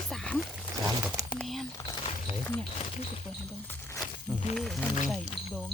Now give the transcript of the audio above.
สาม สามบ่ แม่น ไหน เนี่ย ลูกจะเปิดให้เบิ่ง เด้ ใส่อีกดอก